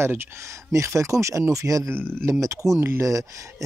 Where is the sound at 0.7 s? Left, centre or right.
Right.